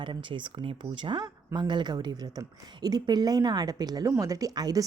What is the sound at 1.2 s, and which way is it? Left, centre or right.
A woman's voice, right.